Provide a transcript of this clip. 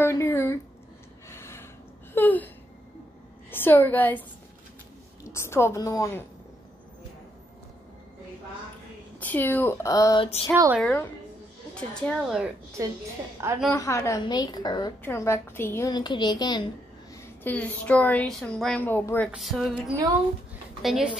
Her. Sorry guys, it's 12 in the morning. To tell her, I don't know how to make her turn back to Unikitty again, to destroy some rainbow bricks. So if you know, then just